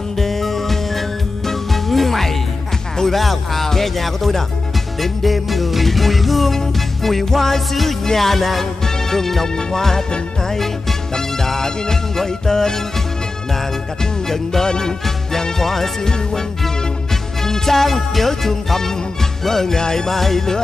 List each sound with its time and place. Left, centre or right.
0.2 s music: centre
14.3 s music: centre